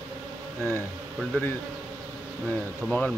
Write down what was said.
예, 벌들이 도망을.